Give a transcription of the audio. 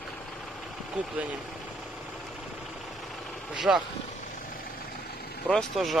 Куплені. Жах. Просто жах.